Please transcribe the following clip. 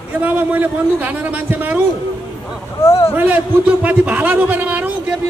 ए बाबा, मैले बन्दुक हानेर मान्छे मारौँ, मैले उद्योगपति भाला रोपेर मारौँ, केपी।